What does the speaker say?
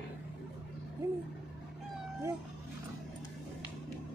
Ini. Ayo.